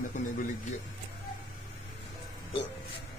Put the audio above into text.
Ako na ibaligya.